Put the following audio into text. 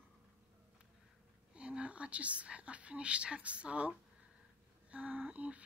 And I finished Taxol in